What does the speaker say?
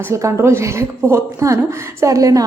అసలు కంట్రోల్ చేయలేకపోతున్నాను. సర్లే.